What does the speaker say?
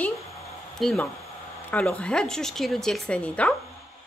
الماء. Alors هاد 2 كيلو ديال سنيده.